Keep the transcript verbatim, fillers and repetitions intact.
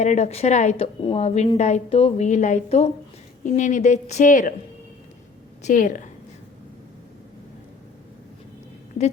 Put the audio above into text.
ಎರಡು ಅಕ್ಷರ ಆಯಿತು. ವಿಂಡ್ ಆಯಿತು, ವೀಲ್ ಆಯಿತು, ಇನ್ನೇನಿದೆ? ಚೇರ್. ಚೇರ್ ಇದು.